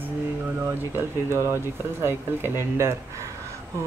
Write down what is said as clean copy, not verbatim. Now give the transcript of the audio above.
Physiological cycle calendar.